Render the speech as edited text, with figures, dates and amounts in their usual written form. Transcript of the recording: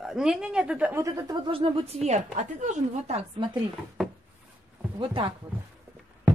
Не-не-не, вот это вот должно быть вверх. А ты должен вот так, смотри. Вот так вот.